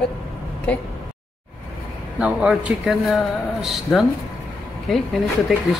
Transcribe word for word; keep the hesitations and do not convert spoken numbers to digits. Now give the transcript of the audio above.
Okay. Now our chicken uh, is done. Okay, we need to take this.